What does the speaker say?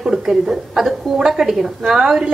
കൊടുക്കരുത്, അത് കൂടെ കടിക്കണം. ആ ഒരു